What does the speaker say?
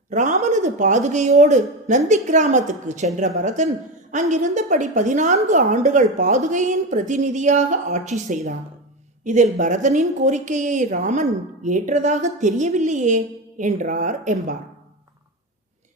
ராமனது பாதுகையோடு நந்தி கிராமத்துக்கு சென்ற பரதன் அங்கிருந்தபடி 14 ஆண்டுகள் பாதுகையின் பிரதிநிதியாக ஆட்சி செய்தான். இதில் பரதனின் கோரிக்கையை ராமன் ஏற்றதாக தெரியவில்லையே என்றார் எம்பார்.